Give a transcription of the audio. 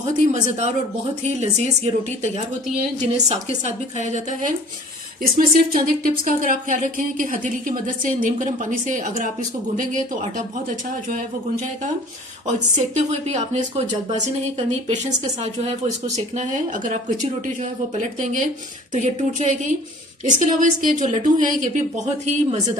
बहुत ही मज़ेदार और बहुत ही लजीज ये रोटी तैयार होती है, जिन्हें साग के साथ भी खाया जाता है। इसमें सिर्फ चंद एक टिप्स का अगर आप ख्याल रखें कि हथेली की मदद से नीम गर्म पानी से अगर आप इसको गूंदेंगे तो आटा बहुत अच्छा जो है वो गूंद जाएगा। और सेकते हुए भी आपने इसको जल्दबाजी नहीं करनी, पेशेंस के साथ जो है वो इसको सेकना है। अगर आप कच्ची रोटी जो है वो पलट देंगे तो ये टूट जाएगी। इसके अलावा इसके जो लड्डू हैं ये भी बहुत ही मज़ेदार।